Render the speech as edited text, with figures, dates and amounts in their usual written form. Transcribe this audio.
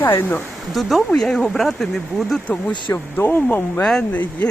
Звичайно, додому я його брати не буду, тому що вдома в мене є.